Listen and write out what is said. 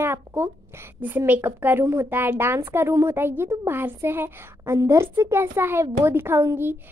आपको जैसे मेकअप का रूम होता है, डांस का रूम होता है, ये तो बाहर से है, अंदर से कैसा है वो दिखाऊंगी।